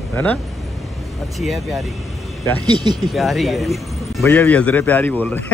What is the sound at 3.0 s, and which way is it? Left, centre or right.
Speech, centre.